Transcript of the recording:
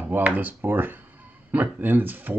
While this poor, and it's